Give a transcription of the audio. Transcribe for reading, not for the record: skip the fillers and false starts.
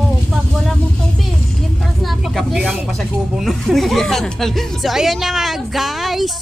Pag wala mong tubig, mintras na Ikapgi mo pasagubong no. So, ayun na nga guys.